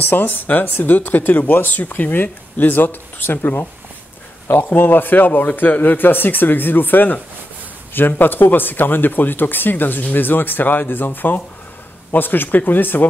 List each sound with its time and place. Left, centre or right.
0.0 s a man's voice: left
2.2 s a man's voice: left
2.7 s a man's voice: left